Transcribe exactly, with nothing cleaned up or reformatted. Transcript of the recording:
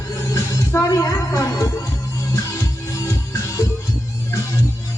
Sorry হ্যাঁ, sorry.